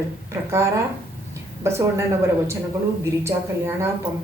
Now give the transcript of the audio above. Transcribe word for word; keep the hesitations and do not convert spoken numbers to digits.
ಪ್ರಕಾರ, ಬಸವಣ್ಣನವರ ವಚನಗಳು, ಗಿರಿಜಾ ಕಲ್ಯಾಣ, ಪಂಪ.